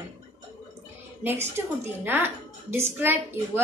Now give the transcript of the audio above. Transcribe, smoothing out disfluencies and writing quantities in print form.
Next கொடுத்தீங்கன்னா describe your.